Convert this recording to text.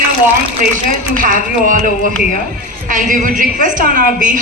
A warm pleasure to have you all over here, and we would request on our behalf.